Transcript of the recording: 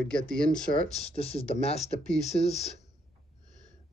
Get the inserts. This is the Masterpieces.